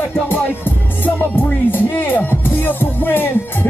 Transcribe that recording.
I'm like summer breeze, yeah, feel the wind.